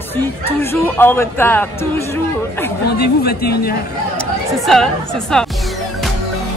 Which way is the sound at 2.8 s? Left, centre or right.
Left.